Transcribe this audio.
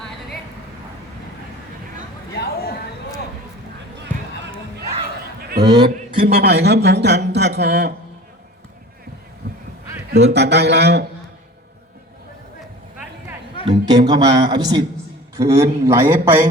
เปิดขึ้นมาใหม่ครับของทางท่าคอ โดนตัดได้แล้ว หนึ่งเกมเข้ามาอภิสิทธิ์คืนไหลไป